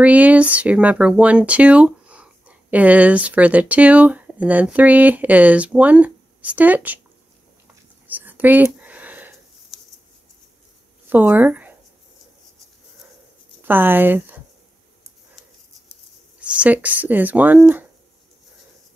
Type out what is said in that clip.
Threes, you remember 1, 2 is for the 2, and then 3 is 1 stitch. So 3, 4, 5, 6 is 1,